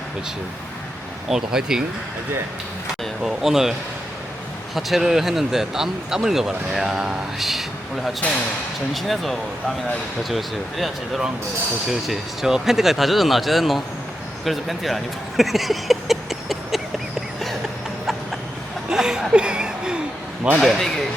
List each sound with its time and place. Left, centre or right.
1.3 s speech: centre
3.0 s speech: centre
8.2 s speech: left
8.9 s speech: centre
14.4 s a sound: centre
18.9 s a sound: centre
20.6 s speech: centre